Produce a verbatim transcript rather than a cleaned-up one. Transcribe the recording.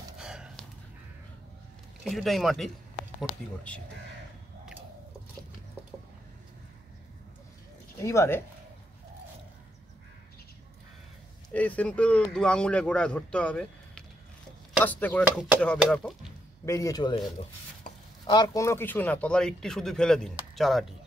কিছুটাই মাটি ভর্তি করছি। এইবারে এই সিম্পল দু আঙুলে গোড়ায় ধরতে হবে, আস্তে করে ঠুকতে হবে, এরকম বেরিয়ে চলে এলো। আর কোনো কিছু না, তলার ইটটি শুধু ফেলে দিন চারাটি।